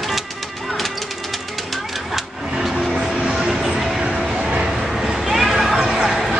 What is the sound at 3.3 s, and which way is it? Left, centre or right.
Vehicle, centre.